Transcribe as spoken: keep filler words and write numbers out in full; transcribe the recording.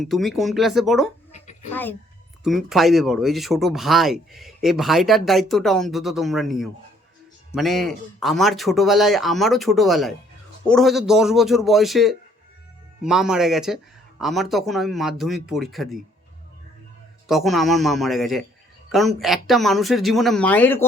তুমি কোন ক্লাসে পড়ো? ফাইভ। তুমি ফাইভে পড়ো। এই যে ছোটো ভাই, এই ভাইটার দায়িত্বটা অন্তত তোমরা নিও। মানে আমার ছোটোবেলায়, আমারও ছোটোবেলায়, ওর হয়তো দশ বছর বয়সে মা মারা গেছে। আমার তখন আমি মাধ্যমিক পরীক্ষা দিই, তখন আমার মা মারা গেছে। কারণ একটা মানুষের জীবনে মায়ের।